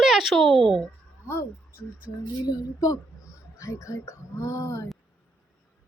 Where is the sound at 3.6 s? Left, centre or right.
Left.